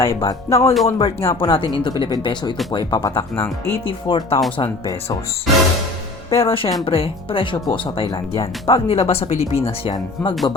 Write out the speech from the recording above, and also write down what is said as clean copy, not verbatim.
Thai baht. Na kung i-convert nga po natin into Philippine peso, ito po ay papatak ng 84,000 pesos. Pero syempre, presyo po sa Thailand yan. Pag nilabas sa Pilipinas yan, magbaba.